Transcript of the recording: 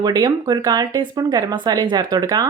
പൊടിയും ഒരു 1/4 ടീസ്പൂൺ ഗരം മസാലയും ചേർത്ത് കൊടുക്കാം.